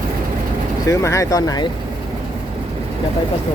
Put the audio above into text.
ซื้อมาให้ตอนไหน จะไปผสม